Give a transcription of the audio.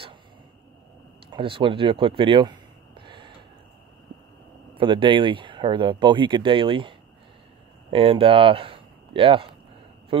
I just wanted to do a quick video for the daily, or the BOHICA Daily. And yeah, food.